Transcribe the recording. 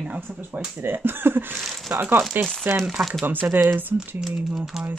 Now, because I've just wasted it. But I got this pack of them. So there's 1, 2, 3, 4, 5,